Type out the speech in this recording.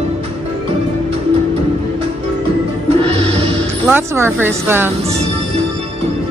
Lots more free spins.